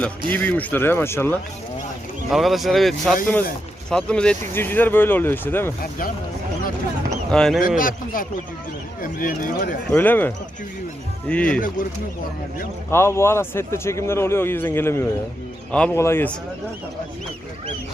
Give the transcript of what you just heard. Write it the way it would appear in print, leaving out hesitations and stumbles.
İyi büyümüşler ya maşallah. Arkadaşlar evet sattığımız etlik civcivler böyle oluyor işte, değil mi? Abi canım onlar Ben de Aynen öyle. attım zaten o civcivleri. Emre'ye neyi var ya. Öyle mi? Çok civciv verdim. İyi. Emre görükmüyor bu aralar diyor. Abi bu ara sette çekimleri oluyor, o yüzden gelemiyor ya. Abi kolay gelsin.